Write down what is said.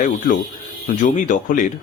উঠল জমি দখলের।